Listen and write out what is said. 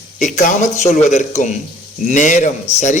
இக்காமத் சொல்வதற்கும் நேரம் சரி.